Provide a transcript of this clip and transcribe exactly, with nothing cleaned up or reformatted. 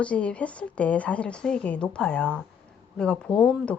모집했을 때 사실 수익이 높아요. 우리가 보험도.